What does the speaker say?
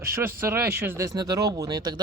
Щось сире, щось десь недороблене і так далі.